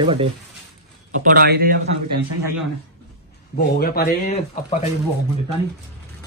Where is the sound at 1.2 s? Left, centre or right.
Right.